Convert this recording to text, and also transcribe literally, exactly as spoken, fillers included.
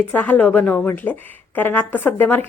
हलवा बनवावं म्हटलं, कारण आत्ता सध्या मार्केट.